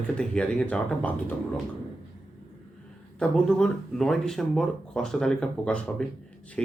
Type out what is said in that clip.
ক্ষেত্রে হিয়ারিংয়ে যাওয়াটা বাধ্যতামূলক। তা বন্ধুগণ, 9 ডিসেম্বর খসড়া তালিকা প্রকাশ হবে। সেই